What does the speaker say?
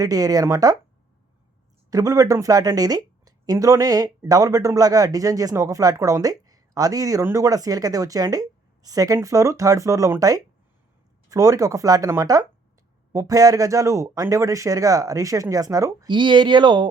Area అనమాట. Triple bedroom flat అండి ఇది. ఇందులోనే డబుల్ బెడ్రూమ్ లాగా డిజైన్ చేసిన ఒక ఫ్లాట్ కూడా ఉంది. అది ఇది రెండు కూడా సేల్కి అయితే వచ్చాయండి. Second floor, third ఫ్లోర్లో ఉంటాయి. ఫ్లోర్కి ఒక ఫ్లాట్ అనమాట. 36 గజాలు అన్డివైడెడ్ షేర్గా రిజిస్ట్రేషన్ చేస్తున్నారు. ఈ ఏరియాలో.